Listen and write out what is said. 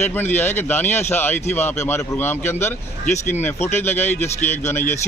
Statement दिया है कि दानिया शाह आई थी वहाँ पे हमारे प्रोग्राम के अंदर, जिसकी इन्होंने फुटेज लगाई, जिसकी एक जो है ना ये।